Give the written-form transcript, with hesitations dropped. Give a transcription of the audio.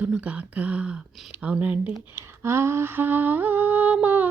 గాక. అవునండి. ఆహా.